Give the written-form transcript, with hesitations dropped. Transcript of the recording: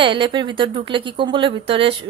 লেপের ভিতর ঢুকলে কি কম্বলের ভিতরে।